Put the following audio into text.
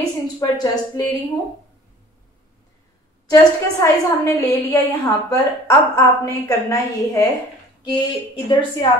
19 inch पर chest ले रही हूँ। चेस्ट का साइज हमने ले लिया यहाँ पर। अब आपने करना ये है कि इधर से आप।